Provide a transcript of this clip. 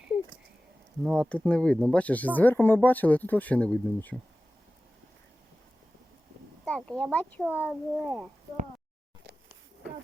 Ну, а тут не видно. Бачиш, зверху ми бачили, тут взагалі не видно нічого. Так, я бачу одне.